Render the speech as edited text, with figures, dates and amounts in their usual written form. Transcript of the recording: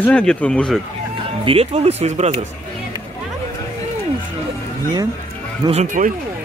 Знаю, где твой мужик. Бери твою лысую из Brazzers. Нет. Нужен твой?